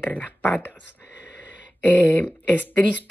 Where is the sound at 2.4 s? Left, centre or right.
Left.